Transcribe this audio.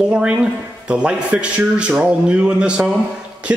Flooring, the light fixtures are all new in this home.